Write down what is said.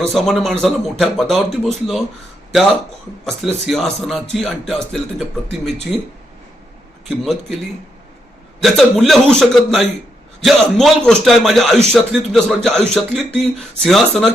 सर्वसामान्य माणसाला मोठ्या पदावरती बसलं, त्या असलेल्या सिंहासनाची आणि त्या असलेल्या त्यांच्या प्रतिमेची किंमत केली, ज्याचं मूल्य होऊ शकत नाही. जे अनमोल गोष्ट आहे माझ्या आयुष्यातली, तुमच्या सर्वांच्या आयुष्यातली, ती सिंहासनाची.